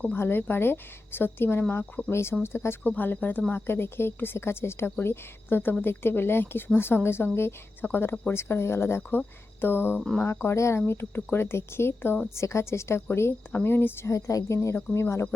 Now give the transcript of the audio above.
খুব ভালোই পারে সত্যি, মানে মা খুব এই সমস্ত কাজ খুব ভালো পারে। তো মাকে দেখে একটু শেখার চেষ্টা করি। তো তোমরা দেখতে পেলে কি সুন্দর সঙ্গে সঙ্গেই সব কতটা পরিষ্কার হয়ে গেল দেখো। তো মা করে আর আমি টুকটুক করে দেখি, তো শেখার চেষ্টা করি। আমিও নিশ্চয়ই হয়তো একদিন এরকমই ভালো করে।